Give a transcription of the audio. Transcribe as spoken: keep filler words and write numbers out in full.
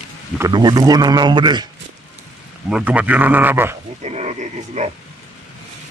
Ikadugo-dugo nang naong ba de? Murag kamatiyon na na ba? Abutan na na to sila.